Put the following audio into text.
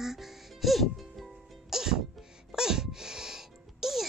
嘿，哎，喂，哎呀！